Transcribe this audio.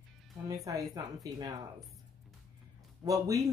Let me tell you something, females. What we